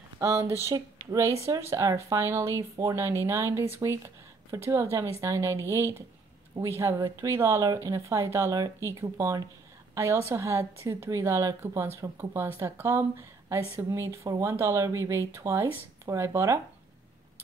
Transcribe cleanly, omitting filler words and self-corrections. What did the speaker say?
The Schick razors are finally $4.99 this week. For two of them it's $9.98. We have a $3 and a $5 e-coupon. I also had two $3 coupons from coupons.com. I submit for $1 rebate twice for Ibotta.